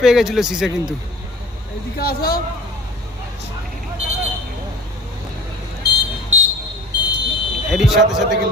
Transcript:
পেয়ে গেছিল সিসে কিন্তু। এরই সাথে সাথে কিন্তু।